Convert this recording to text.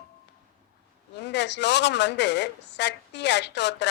இந்த ஸ்லோகம் சக்தி அஷ்டோத்திரம்.